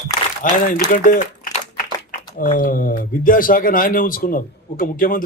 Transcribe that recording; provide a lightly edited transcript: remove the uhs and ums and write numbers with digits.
ఆయన ఎందుకంటే విద్యాశాఖను ఆయనే ఉంచుకున్నారు. ఒక ముఖ్యమంత్రి.